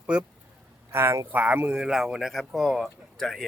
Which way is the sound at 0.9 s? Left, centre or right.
Right.